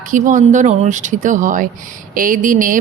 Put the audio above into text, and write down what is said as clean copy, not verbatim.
রাখি বন্ধন অনুষ্ঠিত হয়। এই দিনে।